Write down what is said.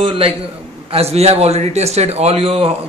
Like as we have already tested all your